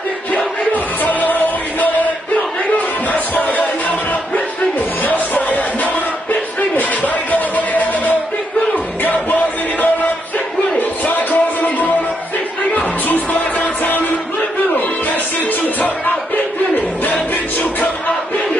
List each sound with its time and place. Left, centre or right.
1.0 s music: left
3.1 s music: left
5.0 s music: left
7.2 s music: left